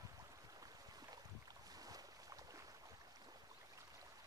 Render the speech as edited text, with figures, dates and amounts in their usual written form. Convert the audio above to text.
(no speech)